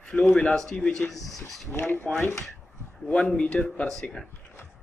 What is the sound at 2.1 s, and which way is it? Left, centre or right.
Speech, centre.